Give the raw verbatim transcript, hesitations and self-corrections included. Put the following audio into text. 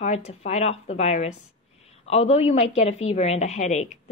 Hard to fight off the virus. Although you might get a fever and a headache,